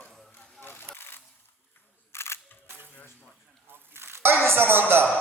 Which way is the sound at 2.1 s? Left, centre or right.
Left.